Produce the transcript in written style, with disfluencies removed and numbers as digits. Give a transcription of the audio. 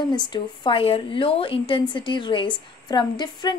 Is to fire low intensity rays from different